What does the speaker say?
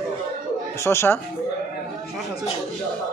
শশা?